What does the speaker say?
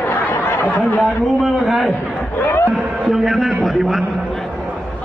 ท่านอยากรู้ไหมว่าใคร จนกระทั่งปฏิวัติ